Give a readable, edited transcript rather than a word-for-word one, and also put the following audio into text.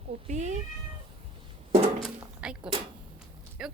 꼬비. 아이고.